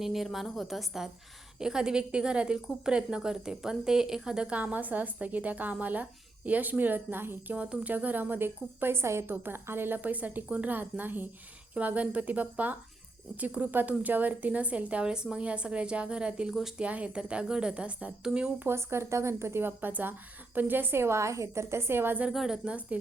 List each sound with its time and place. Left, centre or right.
0.0 s a woman's voice: centre
18.6 s a woman's voice: right
22.3 s a woman's voice: centre